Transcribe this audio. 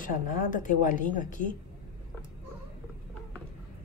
Nada, tem o alhinho aqui.